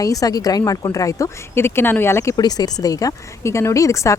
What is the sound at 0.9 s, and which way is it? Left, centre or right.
Speech, left.